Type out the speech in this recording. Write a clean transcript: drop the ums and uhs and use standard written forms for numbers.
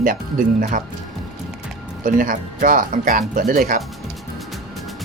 แบบดึงนะครับ ตัวนี้นะครับ ก็ทำการเปิดได้เลยครับ